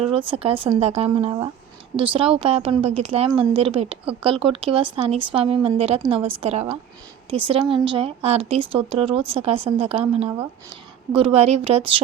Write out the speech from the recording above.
रोज सकाळ संध्याकाळ म्हणावा. दुसरा उपाय आपण बघितला आहे मंदिर भेट, अक्कलकोट किंवा स्थानिक स्वामी मंदिरात नवस करावा. तिसरं म्हणजे आरती स्तोत्र रोज सकाळ संध्याकाळ म्हणावं. गुरुवारी व्रत.